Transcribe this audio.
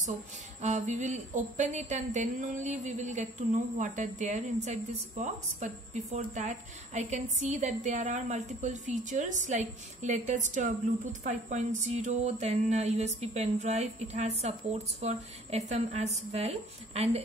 So we will open it and then only we will get to know what are there inside this box. But before that, I can see that there are multiple features like latest Bluetooth 5.0, then USB pen drive. It has supports for FM as well, and